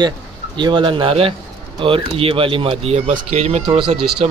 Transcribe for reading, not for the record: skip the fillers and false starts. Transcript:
ये वाला नर है और ये वाली मादी है। बस केज में थोड़ा सा डिस्टर्ब।